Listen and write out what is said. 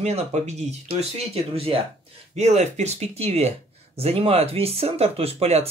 Победить. То есть, видите, друзья, белые в перспективе занимают весь центр, то есть поля.